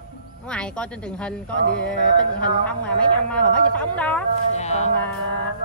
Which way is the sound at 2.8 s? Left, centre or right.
Centre.